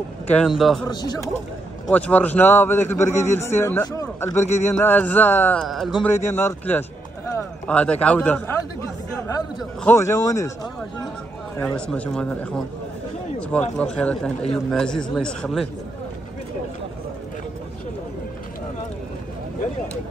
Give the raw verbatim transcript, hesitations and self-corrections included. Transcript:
كاين ضخ. وتفرجنا في هذاك البرقي ديال السي... البرقي ديال القمري ديال نهار الثلاث. هذاك عاوده. بحال داك بحال خوه جا ونيس. ايوا سمعتوا معنا الاخوان، تبارك الله الخيرات عند أيوب معزيز، الله يسخر ليه.